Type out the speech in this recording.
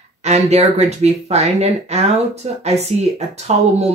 And they're going to be finding out. I see a tower moment.